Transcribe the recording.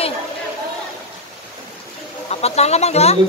Apat lang lamang, di ba?